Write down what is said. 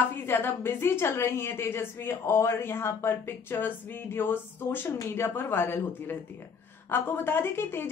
काफी ज्यादा बिजी चल रही हैं तेजस्वी और यहाँ पर pictures, videos social media पर वायरल होती रहती है। आपको बता दें कि